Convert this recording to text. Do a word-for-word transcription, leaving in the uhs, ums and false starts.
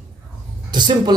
The simple.